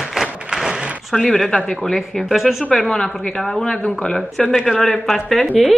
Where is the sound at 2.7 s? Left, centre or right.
Centre.